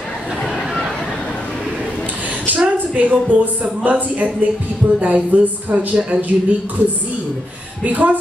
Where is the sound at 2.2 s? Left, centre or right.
Right.